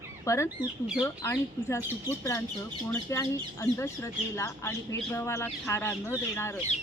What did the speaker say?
परंतु तुझं आणि तुझ्या सुपुत्रांचं कोणत्याही अंधश्रद्धेला आणि भेदभावाला थारा न देणारं.